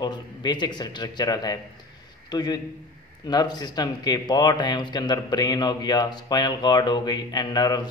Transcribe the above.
और basic structural है। तो जो नर्व सिस्टम के पार्ट हैं उसके अंदर ब्रेन हो गया, स्पाइनल कॉर्ड हो गई एंड नर्व्स।